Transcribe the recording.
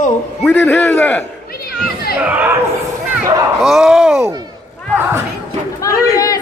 We didn't hear that. Oh.